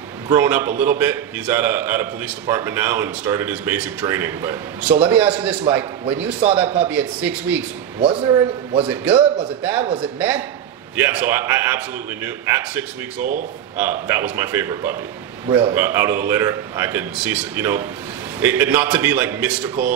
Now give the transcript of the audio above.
Grown up a little bit. He's at a police department now and started his basic training. But so let me ask you this, Mike. When you saw that puppy at 6 weeks, was it good? Was it bad? Was it meh? Yeah, so I absolutely knew at 6 weeks old, that was my favorite puppy. Really? Out of the litter, I could see, you know, it not to be like mystical.